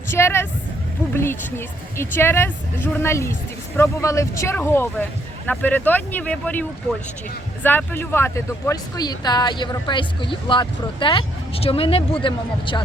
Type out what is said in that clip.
Через публічність і через журналістів спробували вчергове напередодні виборів у Польщі заапелювати до польської та європейської влад про те, що ми не будемо мовчати.